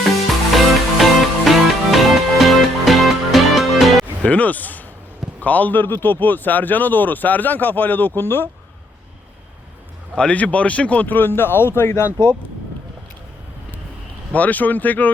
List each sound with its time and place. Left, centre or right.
0.5 s music: centre
4.2 s speech: left
10.2 s speech: left
11.1 s speech: left
14.3 s speech: left